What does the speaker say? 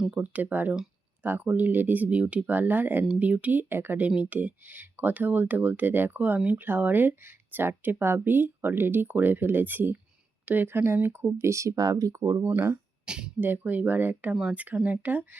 করতে পারো Kakoli ladies beauty parlour and beauty একাডেমিতে। কথা বলতে বলতে দেখো আমি ফ্লাওয়ারের 4টে পাপড়ি অলরেডি করে ফেলেছি। তো এখানে আমি খুব বেশি পাপড়ি করব না। দেখো এবার একটা মাঝখানে একটা।